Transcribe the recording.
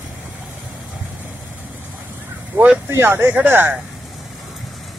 वो एक तो यहाँ खड़ा है।